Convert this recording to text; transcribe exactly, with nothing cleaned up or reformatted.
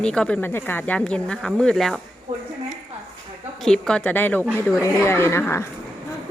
นี่ก็เป็นบรรยากาศยามเย็นนะคะ มืดแล้ว คลิปก็จะได้ลงให้ดูเรื่อยๆนะคะ